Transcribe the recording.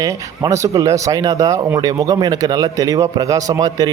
மனசுக்குள்ள சாய்நாதா உங்களுடைய முகம் எனக்கு நல்லா தெளிவாக பிரகாசமாக தெரியும்.